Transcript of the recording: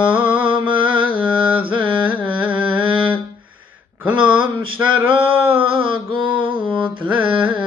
Meze Klam ştera gotle.